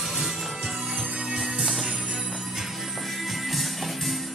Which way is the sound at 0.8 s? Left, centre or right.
Right.